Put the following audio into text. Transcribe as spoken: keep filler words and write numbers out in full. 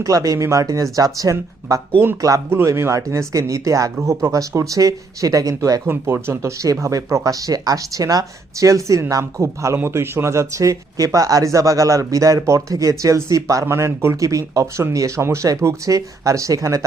ক্লাবে Emi Martinez যাচ্ছেন বা কোন ক্লাবগুলো এমি মার্টিনেজকে নিতে আগ্রহ প্রকাশ করছে, সেটা কিন্তু এখন পর্যন্ত সেভাবে প্রকাশ্যে আসছে না। চেলসির নাম খুব ভালো মতোই শোনা যাচ্ছে। কেপা আরিজাবালাগার বিদায়ের পর থেকে Chelsea permanent গোলকিপিং option নিয়ে সমস্যায় ভুগছে, আর সেখানে।